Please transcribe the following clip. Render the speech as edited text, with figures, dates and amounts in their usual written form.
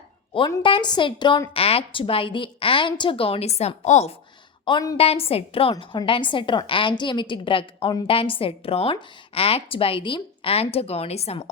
Ondansetron act by the antagonism of. Ondansetron antiemetic drug. Ondansetron act by the antagonism.